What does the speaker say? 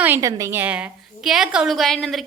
வாங்கிட்டு வந்தீங்க? கேக் அவளுக்கு வாங்கிட்டு வந்திருக்கீங்க.